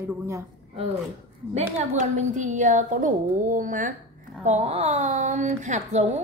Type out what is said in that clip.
Đủ nhỉ? Ừ. Bên nhà vườn mình thì có đủ mà. Có hạt giống.